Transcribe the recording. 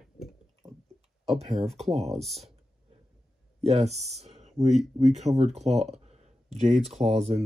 A pair of claws. Yes, we covered Jade's claws in